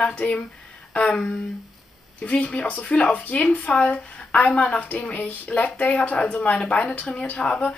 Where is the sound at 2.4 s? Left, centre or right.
Left.